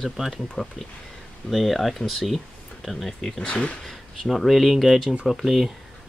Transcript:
Is it biting properly? There, I can see. I don't know if you can see. It's not really engaging properly.